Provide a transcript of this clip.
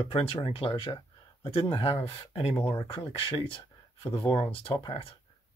The printer enclosure. I didn't have any more acrylic sheet for the Voron's top hat.